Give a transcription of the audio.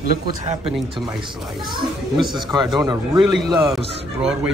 Look what's happening to my slice. Mrs. Cardona really loves Broadway.